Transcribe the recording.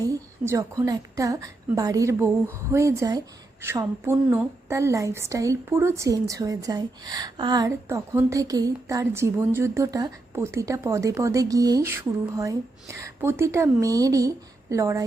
যখন একটা বাড়ির বউ হয়ে যায়, সম্পূর্ণ তার লাইফস্টাইল পুরো চেঞ্জ হয়ে যায়। আর তখন থেকেই তার জীবনযুদ্ধটা প্রতিটা পদে পদে গিয়েই শুরু হয়। প্রতিটা মেয়েরই লড়াই।